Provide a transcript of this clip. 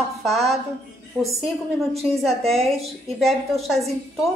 Abafado por 5 minutinhos a 10 e bebe teu chazinho todo.